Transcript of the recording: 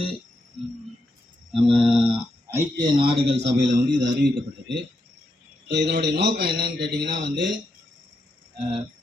நம்ம ஐக்கிய நாடுகள் சபையில் வந்து இது அறிவிக்கப்பட்டது. ஸோ இதனுடைய நோக்கம் என்னன்னு கேட்டிங்கன்னா வந்து